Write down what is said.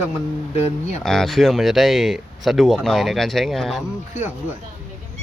รื่องมันเดินเงียบ เครื่องมันจะได้สะดวกหน่อยในการใช้งาน ถนอมเครื่องด้วย